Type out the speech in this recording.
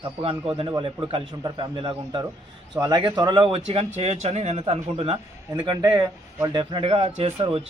తప్పుగా అనుకోవద్దండి, వాళ్ళు ఎప్పుడు కలిసి ఉంటారు, ఫ్యామిలీ లాగా ఉంటారు. సో అలాగే త్వరలో వచ్చి కానీ చేయొచ్చు అని నేనైతే అనుకుంటున్నా. ఎందుకంటే వాళ్ళు డెఫినెట్గా చేస్తారు వచ్చి.